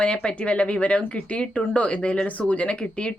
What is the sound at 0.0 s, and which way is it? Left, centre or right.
A woman's voice, left.